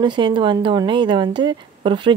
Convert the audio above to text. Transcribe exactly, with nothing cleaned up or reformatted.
சேர்ந்து வந்தோடனே இதை வந்து ஒரு ஃப்ரிட்ஜ்.